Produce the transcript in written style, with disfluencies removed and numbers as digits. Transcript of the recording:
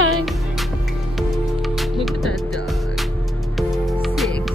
Look at that dog. Sexy.